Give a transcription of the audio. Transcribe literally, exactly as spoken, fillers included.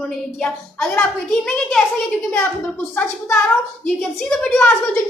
उन्होंने ये किया। अगर आपको यकीन नहीं है कि ऐसा ही है, क्योंकि मैं आपको बिल्कुल सच बता रहा हूँ, you can see the video as well.